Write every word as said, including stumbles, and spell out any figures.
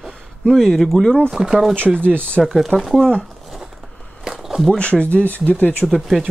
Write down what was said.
Ну и регулировка, короче, здесь всякое такое. Больше здесь где-то я что-то пять.